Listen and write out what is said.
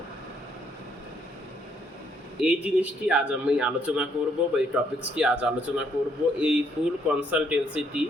এই জিনিসটি আজ আমি আলোচনা করব বা এই টপিকসটি আজ আলোচনা করব। এই ফুল কনসালটেন্সিটি।